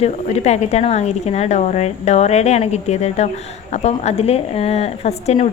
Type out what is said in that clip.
ഒരു പാക്കറ്റാണ് വാങ്ങിയിരിക്കുന്നത്. ഡോറയുടെയാണ് കിട്ടിയത് കേട്ടോ. അപ്പം അതിൽ ഫസ്റ്റ് തന്നെ.